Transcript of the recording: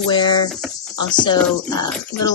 Wear also little.